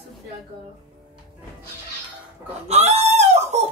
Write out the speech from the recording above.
Yeah, go. I got Oh!